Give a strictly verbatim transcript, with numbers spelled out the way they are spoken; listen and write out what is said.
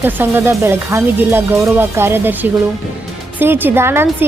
ಸಂಘದ ಬೆಳಗಾವಿ ಜಿಲ್ಲಾ ಗೌರವ ಕಾರ್ಯದರ್ಶಿಗಳು ಶ್ರೀ ಚಿದಾನಂದ್ ಸಿ.